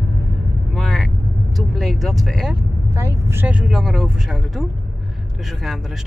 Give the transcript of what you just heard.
Maar toen bleek dat we er 5 of 6 uur langer over zouden doen. Dus we gaan er een